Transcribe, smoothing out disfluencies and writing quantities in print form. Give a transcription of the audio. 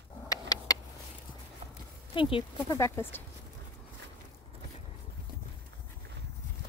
Thank you. Go for breakfast.